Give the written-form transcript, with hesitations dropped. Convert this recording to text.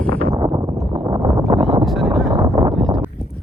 दिसाले ना.